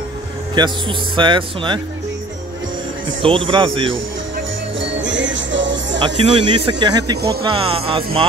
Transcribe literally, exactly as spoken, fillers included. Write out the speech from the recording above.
Que é sucesso, né? Em todo o Brasil. Aqui no início aqui a gente encontra as